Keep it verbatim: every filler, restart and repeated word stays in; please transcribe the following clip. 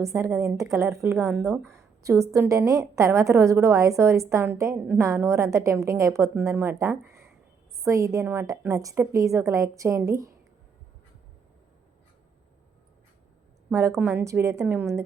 చూసారు కదా ఎంత కలర్ఫుల్గా ఉందో. చూస్తుంటేనే తర్వాత రోజు కూడా వాయిస్ ఓవర్ ఇస్తూ ఉంటే నా నోరు అంతా టెంప్టింగ్ అయిపోతుందనమాట. సో ఇది అనమాట. నచ్చితే ప్లీజ్ ఒక లైక్ చేయండి. మరొక మంచి వీడియోతో మేము ముందుకు.